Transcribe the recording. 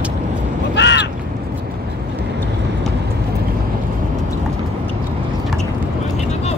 Baba!